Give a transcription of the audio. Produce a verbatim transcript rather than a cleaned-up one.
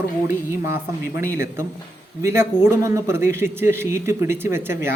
കൂടി ഈ മാസം വിപണിയിലെത്തും. വില കൂടുമെന്നു പ്രതീക്ഷിച്ച് ഷീറ്റ് പിടിച്ചുവെച്ച.